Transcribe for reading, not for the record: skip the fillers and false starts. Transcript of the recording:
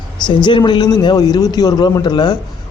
செஞ்சேரிமலையிலேருந்துங்க ஒரு 21 கிலோமீட்டரில்.